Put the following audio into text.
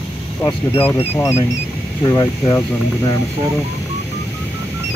Oscar Delta climbing through 8000 the Marama Saddle.